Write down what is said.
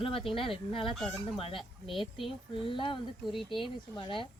பார்த்தீங்கன்னா 2 நாளாக தொடர்ந்து மழை. நேற்றையும் ஃபுல்லாக வந்து தூறிட்டே இருந்துச்சு மழை.